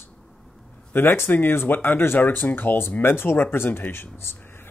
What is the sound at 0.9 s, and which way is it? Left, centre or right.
Speech, left.